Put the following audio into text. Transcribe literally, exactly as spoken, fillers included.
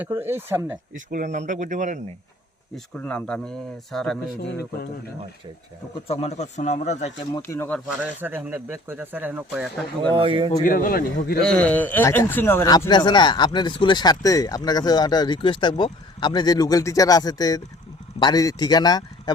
এখন এই সামনে। স্কুলের নামটা করতে পারেননি? স্কুলের নামটা আমি স্যার আমি এই করতে পারি। আচ্ছা আচ্ছা। টুকু চকমানে সোনামুড়া যাইতে মতিনগর পার হয়ে স্যার, এখানে বেক কইরা স্যার, এখানে কয়েকটা দোকান আছে। এ, এ, এনসি নগর। আপনি আছে না, আপনার স্কুলের স্বার্থে আপনার কাছে একটা রিকোয়েস্ট থাকবো, আপনি যে লোকাল টিচার আছে তে বাড়ির ঠিকানা।